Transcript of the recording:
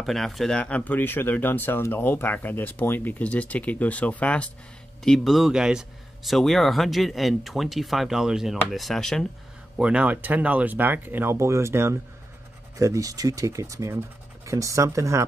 After that, I'm pretty sure they're done selling the whole pack at this point because this ticket goes so fast. Deep blue, guys. So we are $125 in on this session. We're now at $10 back, and all boils down to these two tickets, man. Can something happen?